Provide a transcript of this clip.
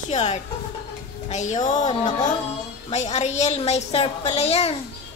Shirt. Ayun, nako. May Ariel, may surf pala yan.